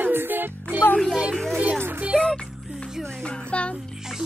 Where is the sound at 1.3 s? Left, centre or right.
Centre.